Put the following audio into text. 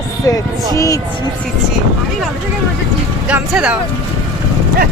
ছি ছি ছি ছি, গামছা দাও।